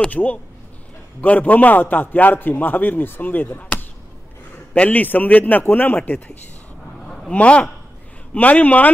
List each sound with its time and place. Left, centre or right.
0.1 s a man's voice: left
7.3 s a man's voice: centre